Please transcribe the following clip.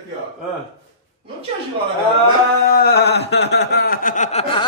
Aqui, ó. Ah. Não tinha giló na gaiola, né? Ah!